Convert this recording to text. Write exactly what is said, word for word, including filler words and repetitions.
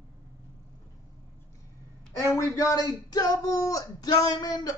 And we've got a double diamond